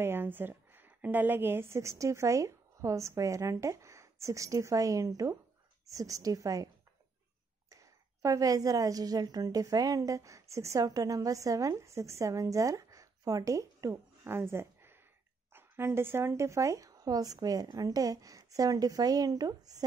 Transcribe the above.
Answer. And అలాగే 65 whole square అంటే 65 into 65. 5 5 are as usual 25 and 6 out number 7, 6 7 are 42 answer. And 75 whole square అంటే 75 into.